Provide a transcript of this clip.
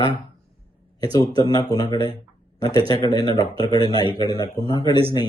का? याचं उत्तर ना कुणाकडे, ना त्याच्याकडे, ना डॉक्टरकडे, ना आईकडे, ना कुणाकडेच नाही.